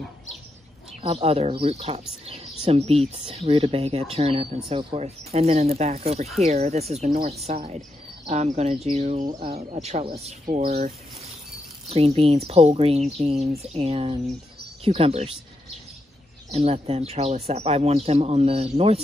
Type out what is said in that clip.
of other root crops, some beets, rutabaga, turnip, and so forth. And then in the back over here, this is the north side. I'm going to do a trellis for green beans, pole green beans, and cucumbers, and let them trellis up. I want them on the north